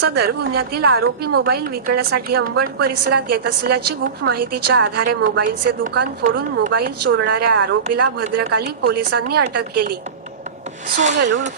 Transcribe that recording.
सदर गुन्ह्यातील आरोपी मोबाईल विकण्यासाठी अंबड परिसरात येत असल्याची गुप्त माहितीच्या आधारे मोबाईलचे दुकान फोडून मोबाईल चोरणाऱ्या आरोपीला भद्रकाली पोलिसांनी अटक केली. सोहेल उर्फ.